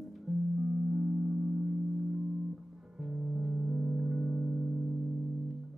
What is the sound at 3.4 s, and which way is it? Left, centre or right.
Music, centre.